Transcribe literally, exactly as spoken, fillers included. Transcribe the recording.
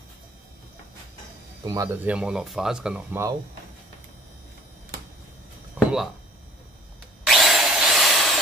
Tomadazinha monofásica normal. Vamos lá.